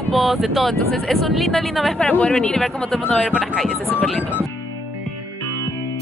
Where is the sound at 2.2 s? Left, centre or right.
Centre.